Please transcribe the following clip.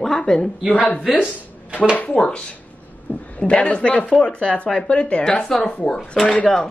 What happened? You had this with the forks. That looks like a fork, so that's why I put it there. That's not a fork. So where'd it go?